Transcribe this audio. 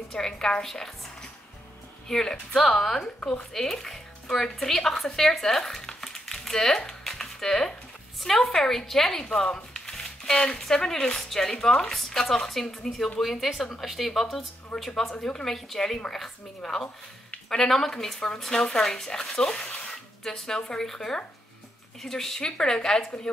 En kaarsen, echt heerlijk. Dan kocht ik voor 3,48 de Snow Fairy Jelly Bomb. En ze hebben nu dus jelly bombs. Ik had al gezien dat het niet heel boeiend is. Dat als je het in je bad doet, wordt je bad een heel klein beetje jelly, maar echt minimaal. Maar daar nam ik hem niet voor, want Snow Fairy is echt top. De Snow Fairy geur. Het ziet er super leuk uit. Ik ben heel